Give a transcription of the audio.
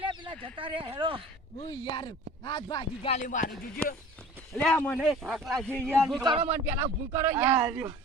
પેલા જતા રહ્યા, હેલો. હું યાર હાથ ભાગી ગાલે મારું જોજો. લે, મને થાક લાગી યાર. ઊભું કરો મને પેલા, ઊભું કરો યાર. આ રહ્યો.